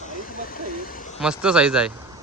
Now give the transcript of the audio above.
मस्त साईज आहे.